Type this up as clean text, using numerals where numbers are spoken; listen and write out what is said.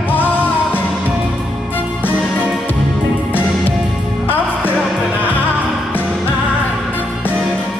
I'm stepping out tonight.